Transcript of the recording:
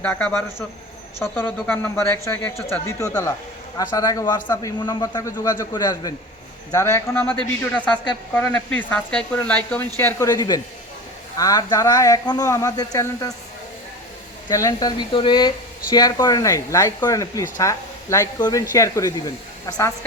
ঢাকা 1217, দোকান নম্বর 101, 104, দ্বিতীয় তলা। আসার আগে হোয়াটসঅ্যাপ, ইমো নম্বর থাকবে, যোগাযোগ করে আসবেন। যারা এখন আমাদের ভিডিওটা সাবস্ক্রাইব করেন, প্লিজ সাবস্ক্রাইব করে like, comment, share করে দিবেন। আর যারা এখনও আমাদের চ্যানেলটার ভিতরে শেয়ার করে নাই, লাইক করে নাই, প্লিজ লাইক করবেন, শেয়ার করে দিবেন। আর সাবস্ক্রাইব।